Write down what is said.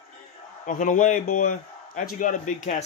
Walking away, boy. I actually got a big cast.